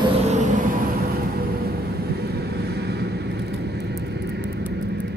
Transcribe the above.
(no speech)